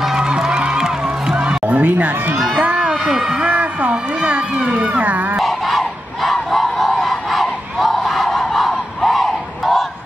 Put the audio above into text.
2 วินาที 9.52 วินาทีค่ะ